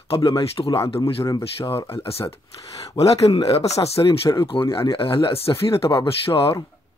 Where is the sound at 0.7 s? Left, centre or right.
Left.